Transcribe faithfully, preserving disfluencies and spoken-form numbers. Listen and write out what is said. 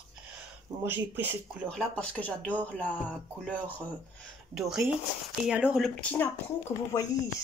Moi j'ai pris cette couleur-là parce que j'adore la couleur euh, dorée. Et alors le petit napperon que vous voyez ici,